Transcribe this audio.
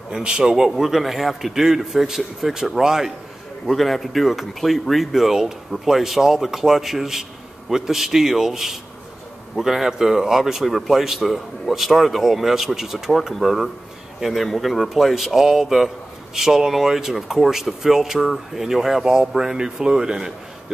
And so what we're going to have to do to fix it and fix it right, we're going to have to do a complete rebuild, replace all the clutches with the steels. We're going to have to obviously replace what started the whole mess, which is the torque converter, and then we're going to replace all the solenoids and of course the filter, and you'll have all brand new fluid in it.